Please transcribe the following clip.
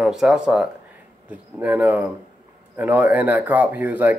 Southside, and that cop, he was like,